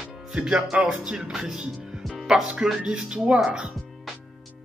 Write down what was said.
C'est bien un style précis. Parce que l'histoire